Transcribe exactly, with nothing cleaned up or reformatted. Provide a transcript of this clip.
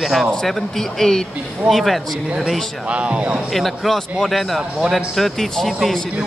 They have seventy-eight events in Indonesia. Wow. And across more than uh, more than thirty cities in.